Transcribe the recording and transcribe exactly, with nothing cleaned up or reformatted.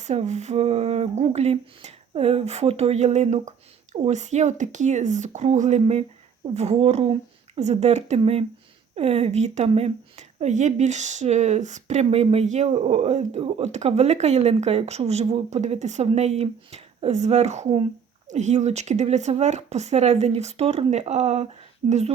В гуглі фото ялинок. Ось є отакі з круглими вгору задертими вітами. Є більш з прямими, є така велика ялинка, якщо вживу подивитися, в неї зверху гілочки дивляться вверх, посередині в сторони, а внизу.